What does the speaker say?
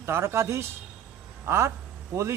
দ্বারকাধীশ আর কলি।